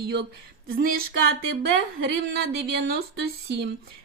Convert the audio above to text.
Знижка АТБ гривна 97.